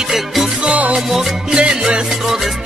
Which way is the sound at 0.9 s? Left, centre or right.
Centre.